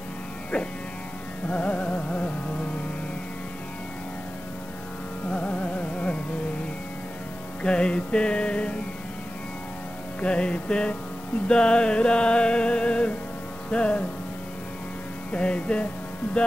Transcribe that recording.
कैसे कैसे दरस, कैसे।